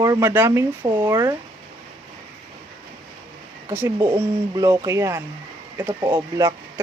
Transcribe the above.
Madaming 4. Kasi buong bloke yan. Ito po, oh, block.